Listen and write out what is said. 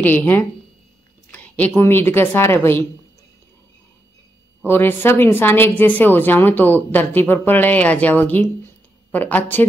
रहे हैं एक उम्मीद के सहारे भाई। और ये सब इंसान एक जैसे हो जावें तो धरती पर प्रलय आ जावेगी, पर अच्छे।